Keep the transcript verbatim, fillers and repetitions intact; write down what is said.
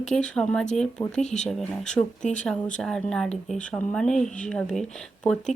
সমাজের প্রতীক হিসেবে নয়, শক্তি, সাহস আর নারীদের সম্মানের হিসাবে প্রতীক।